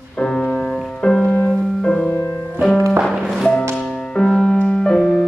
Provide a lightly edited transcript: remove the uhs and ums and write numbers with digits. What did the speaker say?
(no speech)